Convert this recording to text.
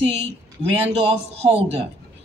Randolph Holder.